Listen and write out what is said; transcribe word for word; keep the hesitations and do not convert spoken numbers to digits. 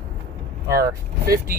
Or fifty.